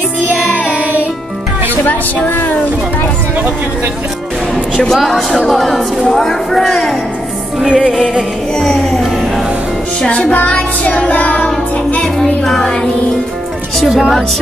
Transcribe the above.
YMCA. Shabbat Shalom. Shabbat Shalom to our friends. Yeah. Shabbat Shalom to everybody. Shabbat.